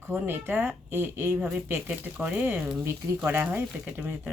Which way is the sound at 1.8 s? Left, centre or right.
Right.